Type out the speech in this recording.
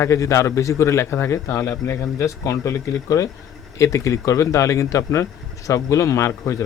থাকে, যদি আরও বেশি করে লেখা থাকে, তাহলে আপনি এখানে জাস্ট কন্ট্রোলে ক্লিক করে এতে ক্লিক করবেন, তাহলে কিন্তু আপনার সবগুলো মার্ক হয়ে যাবে।